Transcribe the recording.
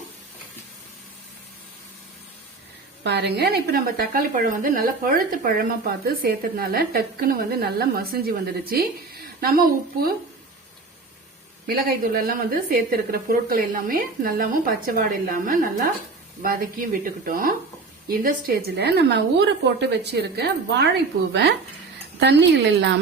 பாருங்க, இப்ப நம்ம தக்காளி பழம் வந்து நல்லா பழுத்த பழமா பார்த்து சேர்த்ததுனால டக்குன்னு வந்து நல்லா மசிஞ்சு வந்துடுச்சு. நம்ம உப்பு, மிளகாய் தூள் எல்லாம் வந்து சேர்த்து இருக்கிற பொருட்கள் எல்லாமே நல்லாவும் பச்சை வாடை இல்லாம நல்லா வதக்கி விட்டுக்கிட்டோம். இந்த ஸ்டேஜ்ல நம்ம ஊற போட்டு வச்சிருக்க வாழைப்பூவை தண்ணிகள் இல்லாம.